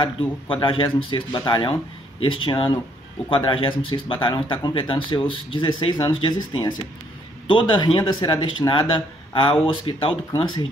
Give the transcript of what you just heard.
Do 46º Batalhão. Este ano, o 46º Batalhão está completando seus 16 anos de existência. Toda a renda será destinada ao Hospital do Câncer.